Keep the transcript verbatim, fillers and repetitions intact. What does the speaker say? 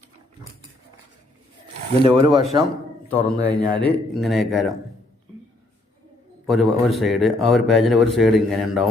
ഇതിന്റെ ഒരു വശം തുറന്നു കഴിഞ്ഞാൽ ഇങ്ങനെയൊക്കെ ഒരു ഒരു സൈഡ്, ആ ഒരു പേജിന്റെ ഒരു സൈഡ് ഇങ്ങനെ ഉണ്ടാവും.